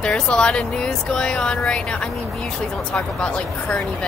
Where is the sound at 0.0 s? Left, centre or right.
Centre.